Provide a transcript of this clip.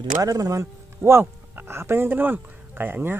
Juga ada teman-teman. Wow, apa ini teman-teman? Kayaknya